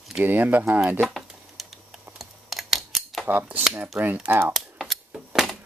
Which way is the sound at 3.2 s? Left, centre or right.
Right.